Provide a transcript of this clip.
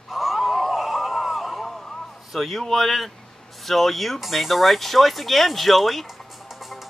So you wouldn't. So you made the right choice again, Joey.